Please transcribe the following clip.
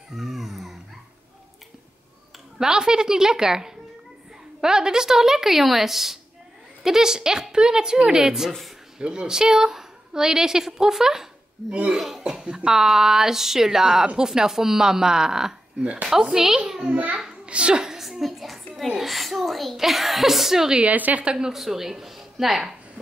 Waarom vind je het niet lekker? Wel, dit is toch lekker, jongens? Dit is echt puur natuur, dit. Muf. Heel muf. Sil, wil je deze even proeven? Ah, Sulla, proef nou voor mama. Nee. Ook niet? Mama, het is niet echt lekker. Sorry. Sorry, hij zegt ook nog sorry. Nou ja.